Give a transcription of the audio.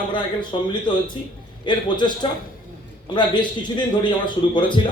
আমরা এখানে সম্মিলিত হচ্ছি। এর প্রচেষ্টা আমরা বেশ কিছুদিন ধরেই আমরা শুরু করেছিলাম।